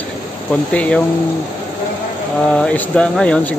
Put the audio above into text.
Konti yung isda ngayon.